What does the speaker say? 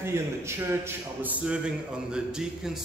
In the church, I was serving on the deacons.